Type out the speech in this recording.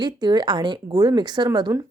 तीळ आणि गूळ मिक्सरमधून.